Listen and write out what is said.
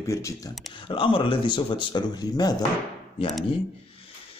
كبير جدا. الأمر الذي سوف تسأله لماذا يعني.